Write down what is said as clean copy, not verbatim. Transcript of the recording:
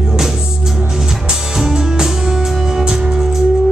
Your skin.